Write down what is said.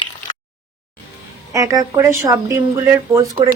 এক এক করে সব ডিমগুলোর পোস্ট করে।